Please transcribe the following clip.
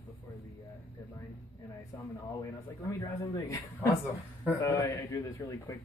Before the deadline, and I saw him in the hallway, and I was like, let me draw something. Awesome. So I drew this really quick.